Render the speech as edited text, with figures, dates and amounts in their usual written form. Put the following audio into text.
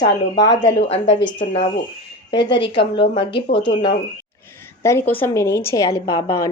బాధలు అనుభవిస్తున్నావు, పేదరికంలో మగ్గిపోతున్నావు. దానికోసం నేనేం చేయాలి బాబా?